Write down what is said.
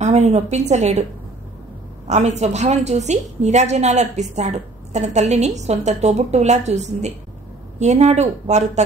ఆమెను నొప్పించలేడు. ఆమె స్వభావం చూసి నీరాజనాలు అర్పిస్తాడు. తన తల్లిని సొంత తోబుట్టువులా చూసింది. ఏనాడు వారు.